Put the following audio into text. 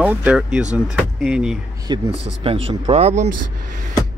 There isn't any hidden suspension problems.